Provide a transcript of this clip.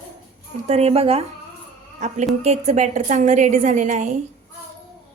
तर हे बघा, आपलं केकचं बॅटर चांगलं रेडी झालेलं आहे.